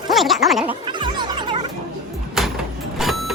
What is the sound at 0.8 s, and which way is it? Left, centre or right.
Music, centre.